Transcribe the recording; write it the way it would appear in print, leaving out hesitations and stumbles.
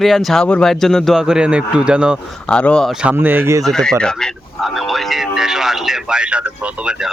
করিয়েন, শাহাবুর ভাইয়ের জন্য দোয়া করিয়েন একটু, যেন আরো সামনে এগিয়ে যেতে পারে। আমি কইছি দেশও আসলে ভাইয়ের সাথে প্রথমে দেখা।